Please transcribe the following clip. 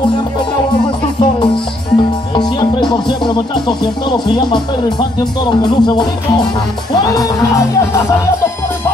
Los destructores. Siempre y por siempre, muchachos, y el toro se llama Pedro Infante, un toro que luce bonito. ¡Ahí está saliendo Pedro Infante!